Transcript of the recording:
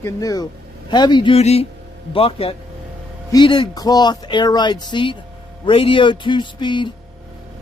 New. Heavy duty bucket, heated cloth air ride seat, radio 2-speed.